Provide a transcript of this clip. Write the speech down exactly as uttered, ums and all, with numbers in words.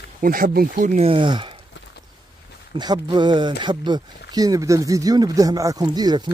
ونحب نكون نحب نحب كي نبدا الفيديو نبداه معاكم direct.